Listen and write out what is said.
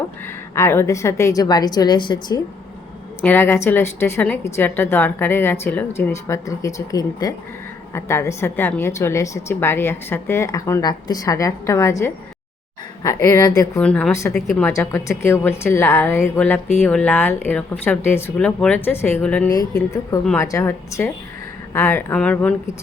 আর ওদের সাথে এই যে বাড়ি চলে এসেছি। এরা গেছিলো স্টেশনে, কিছু একটা দরকারে গেছিলো জিনিসপত্র কিছু কিনতে, আর তাদের সাথে আমিও চলে এসেছি বাড়ি একসাথে। এখন রাত্রি 8:30 বাজে। আর এরা দেখুন আমার সাথে কি মজা করছে, কেউ বলছে লাল, গোলাপি ও লাল, এরকম সব ড্রেসগুলো পরেছে, সেইগুলো নিয়েই কিন্তু খুব মজা হচ্ছে। আর আমার বোন কিছু।